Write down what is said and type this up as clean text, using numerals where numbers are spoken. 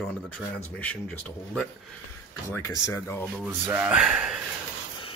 Onto the transmission just to hold it, because like I said, all those